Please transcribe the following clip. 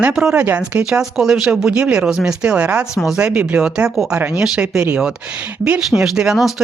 Не про радянський час, коли вже в будівлі розмістили РАЦ, музей, бібліотеку, а раніший період. Більш ніж 90